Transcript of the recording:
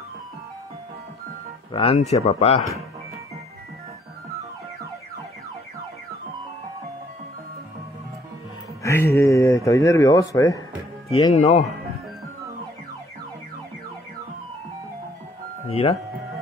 Francia, papá. Ay, ay, ay, estoy nervioso, ¿eh? ¿Quién no? Mira.